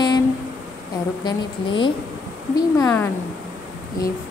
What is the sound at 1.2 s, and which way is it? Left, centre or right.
A woman's voice, centre.